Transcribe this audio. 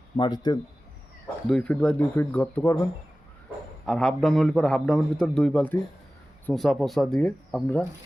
মাটিতে 2 fit by 2 fit গর্ত করবেন। আর হাফ ড্রাম হলে পরে হাফ ড্রামের ভিতর 2 বালতি চোঁচা পোচা দিয়ে আপনারা।